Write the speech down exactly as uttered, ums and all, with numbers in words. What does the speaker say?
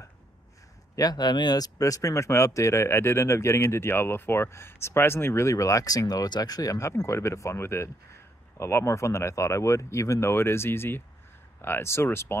Yeah, I mean, that's, that's pretty much my update. I, I did end up getting into Diablo four. Surprisingly really relaxing, though. It's actually, I'm having quite a bit of fun with it. A lot more fun than I thought I would, even though it is easy. Uh, it's so responsive.